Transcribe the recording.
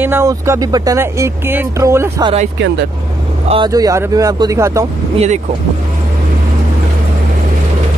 ना उसका भी बटन है, एक कंट्रोल है सारा इसके अंदर। आ जाओ यार, अभी मैं आपको दिखाता हूँ। ये देखो।